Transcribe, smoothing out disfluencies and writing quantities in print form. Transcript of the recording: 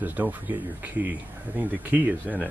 Says don't forget your key. I think the key is in it.